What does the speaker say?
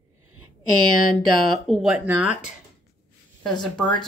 and whatnot. Because the birds